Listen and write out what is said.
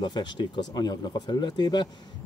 A festék az anyagnak a felületébe.